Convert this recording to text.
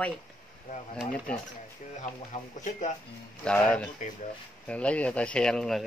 Nhích đi. Chứ không có sức á. Trời ơi. Không có kìm được. Lấy ra tay xe luôn là.